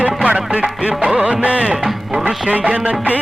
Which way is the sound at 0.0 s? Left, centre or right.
Right.